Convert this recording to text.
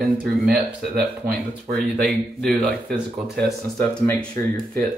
Been through MEPS at that point. That's where they do like physical tests and stuff to make sure you're fit.